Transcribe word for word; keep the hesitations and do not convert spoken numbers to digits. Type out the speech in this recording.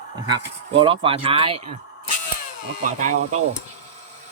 นะครับ ตัวล็อกฝาท้ายอ่ะ ล็อกฝาท้ายออโต้